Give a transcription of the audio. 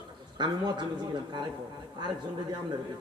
আমি মুয়াজ্জিনে জিজ্ঞাসা কারে কয়, আরেকজন দিয়ে আপনার।